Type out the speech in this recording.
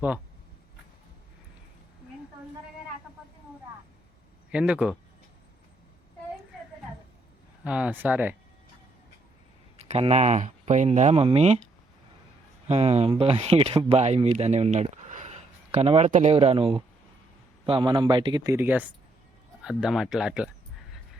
పో. నేను తొందరగా రాకపోతే నువ్వు రా. ఎందుకు? సరే కన్నా, పోయిందా మమ్మీ? ఇటు బావి మీదనే ఉన్నాడు, కనబడతలేవురా నువ్వు. మనం బయటికి తిరిగేద్దాం అట్లా అట్లా.